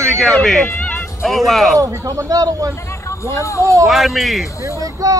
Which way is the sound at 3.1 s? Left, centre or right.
Left.